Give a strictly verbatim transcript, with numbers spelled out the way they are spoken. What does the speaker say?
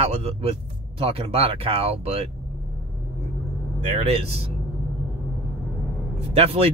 With, with talking about a cow, but there it is. Definitely.